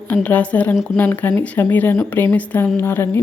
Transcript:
అని రాశారనుకున్నాను, కానీ షమీరాను ప్రేమిస్తున్నారని.